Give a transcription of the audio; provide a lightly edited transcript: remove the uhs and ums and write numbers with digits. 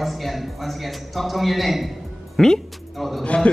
Once again, tell me your name. Me? No, the one.